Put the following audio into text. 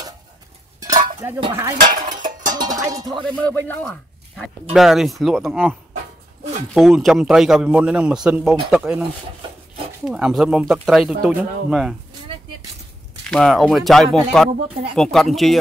แล้วខ្ញុំបង្ហាញថតឲ្យមើលវិញឡូវ។ បាទនេះលក់ទាំងអស់ពូលចិញ្ចឹមត្រីកាលពីមុនហ្នឹងម៉ាស៊ីនបូមទឹកអីហ្នឹងអាម៉ាស៊ីនបូមទឹកត្រីទូចទូចហ្នឹងបាទបាទអ៊ំចាយពងកត់ជី។